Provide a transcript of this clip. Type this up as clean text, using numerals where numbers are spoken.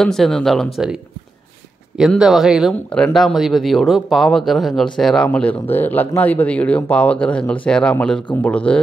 சேர்ந்திருந்தாலும் சரி, எந்த வகையிலும் ரெண்டாம் அதிபதியோடு பாவகிரகங்கள் சேராமல் இருந்து லக்னாதிபதியோடையும் பாவகிரகங்கள் சேராமல் இருக்கும் பொழுது.